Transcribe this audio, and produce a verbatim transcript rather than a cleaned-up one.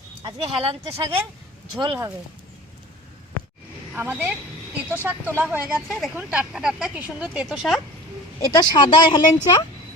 আজকে হেলাঞ্চা শাকের ঝোল হবে। আমাদের তেতো শাক তোলা হয়ে গেছে, দেখুন টাটকা টাটকা কি সুন্দর তেতো শাক। এটা সাদা হেলেঞ্চা।